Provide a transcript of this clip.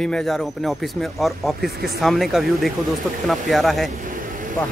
मैं जा रहा हूँ अपने ऑफिस में और ऑफिस के सामने का व्यू देखो दोस्तों कितना प्यारा है।